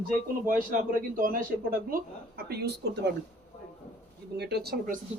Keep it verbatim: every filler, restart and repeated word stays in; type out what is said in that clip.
যে কোনো বয়সের আপুরা কিন্তু অনায়াসে এই প্রোডাক্টগুলো আপনি ইউজ করতে পারবেন। এবং এটা হচ্ছে আপনার।